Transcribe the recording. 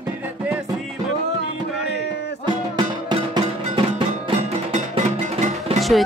Shiva.